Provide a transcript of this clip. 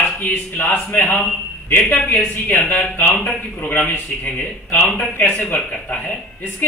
आज की इस क्लास में हम डेल्टा पीएलसी के अंदर काउंटर की प्रोग्रामिंग सीखेंगे। काउंटर कैसे वर्क करता है, इसके